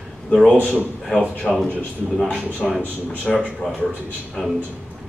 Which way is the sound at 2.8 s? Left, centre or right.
Left.